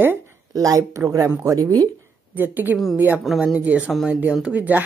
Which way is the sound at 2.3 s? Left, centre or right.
Right.